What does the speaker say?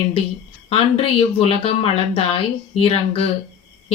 வேண்டி. அன்று இவ்வுலகம் அளந்தாய் இரங்கு.